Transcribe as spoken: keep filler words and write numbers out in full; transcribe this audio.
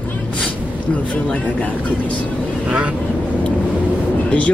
I feel like I got cookies. Huh? Is your